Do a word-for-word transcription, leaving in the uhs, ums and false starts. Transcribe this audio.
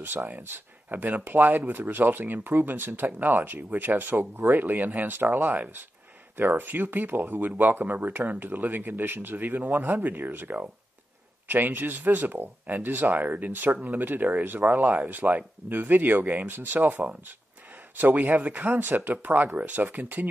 Of science have been applied with the resulting improvements in technology which have so greatly enhanced our lives. There are few people who would welcome a return to the living conditions of even one hundred years ago. Change is visible and desired in certain limited areas of our lives, like new video games and cell phones. So we have the concept of progress, of continuous